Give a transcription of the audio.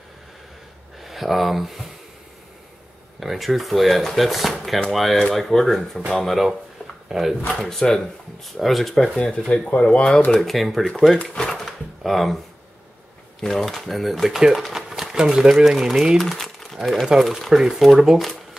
I mean, truthfully, that's kind of why I like ordering from Palmetto. Like I said, I was expecting it to take quite a while, but it came pretty quick. You know, and the kit comes with everything you need. I thought it was pretty affordable.